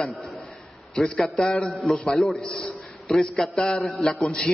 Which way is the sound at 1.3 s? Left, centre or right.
Centre.